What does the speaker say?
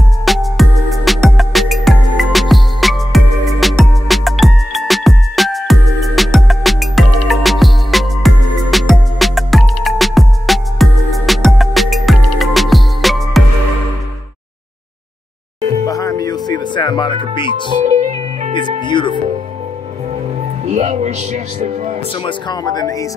Behind me, you'll see the Santa Monica Beach. It's beautiful. That was just the So much calmer than the East